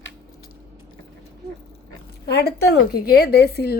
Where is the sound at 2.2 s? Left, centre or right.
Left.